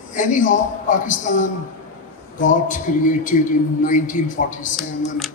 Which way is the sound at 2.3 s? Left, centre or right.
Left.